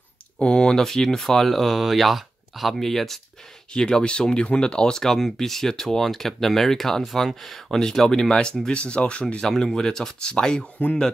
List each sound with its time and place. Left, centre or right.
0.4 s speech: centre
3.7 s speech: centre